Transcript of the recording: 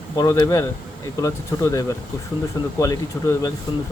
বড়দের বেল, এগুলো হচ্ছে ছোটোদের বেল। খুব সুন্দর সুন্দর কোয়ালিটি ছোটোদের বেল, সুন্দর।